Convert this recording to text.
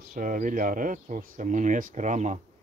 Să vi le arăt, o să mânuiesc rama.